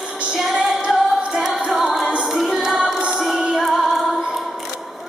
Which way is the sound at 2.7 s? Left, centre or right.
Centre.